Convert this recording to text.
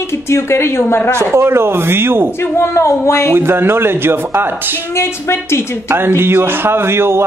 Kitiyo kwede i yo marac. So all of you Ci wun nongo weng with the knowledge of art ki ngec me tic and you have your